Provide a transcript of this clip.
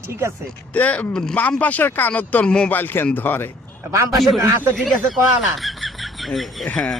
ঠিক আছে। তে বাম পাশের কানত তোর মোবাইল কেন ধরে? বাম পাশে আছে, ঠিক আছে, কয়ালা। হ্যাঁ।